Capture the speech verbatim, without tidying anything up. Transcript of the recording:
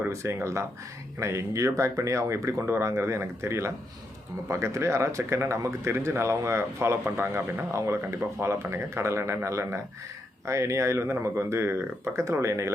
ஒரு விஷயங்கள் தான். ஏன்னா எங்கேயோ பேக் பண்ணி அவங்க எப்படி கொண்டு வராங்கிறது எனக்கு தெரியல. நம்ம பக்கத்துலேயே யாராவது செக்கெண்ணெய் நமக்கு தெரிஞ்சு நல்லவங்க ஃபாலோ பண்ணுறாங்க அப்படின்னா அவங்கள கண்டிப்பாக ஃபாலோ பண்ணுங்கள். கடலெண்ணெய், நல்லெண்ணெய், எனி ஆயில் வந்து நமக்கு வந்து பக்கத்தில் உள்ள எண்ணெய்களை.